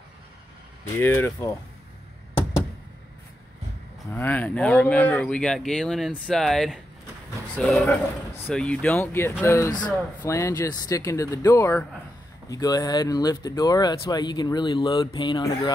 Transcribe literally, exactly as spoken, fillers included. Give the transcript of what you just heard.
Beautiful. All right, now remember, we got Galen inside, so so you don't get those flanges sticking to the door. You go ahead and lift the door. That's why you can really load paint on a garage.